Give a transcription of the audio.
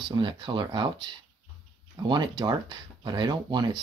Some of that color out. I want it dark, but I don't want it